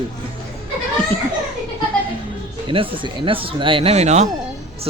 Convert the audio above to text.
என்ன சுஸ்மிதா, என்ன வேணும்?